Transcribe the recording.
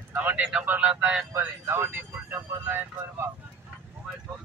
70 temper glass தான் 80, 70 full டெம்பர்லாம் 80 ரூபா. Mobile.